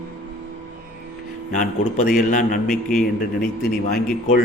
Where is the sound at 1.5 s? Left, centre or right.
Left.